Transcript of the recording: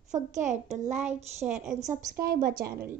Forget to like, share and subscribe our channel.